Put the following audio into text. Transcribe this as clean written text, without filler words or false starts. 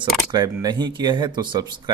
Subscribe नहीं किया है तो सब्सक्राइब।